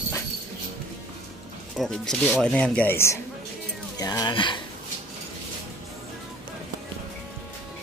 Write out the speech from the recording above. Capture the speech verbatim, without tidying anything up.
Okay, sabi okay na yan guys. Yan.